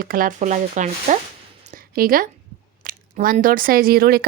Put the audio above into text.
ಕಲರ್ಫುಲ್ಲಾಗಿ ಕಾಣುತ್ತೆ. ಈಗ ಒಂದು ದೊಡ್ಡ ಸೈಜ್ ಈರುಳ್ಳಿ.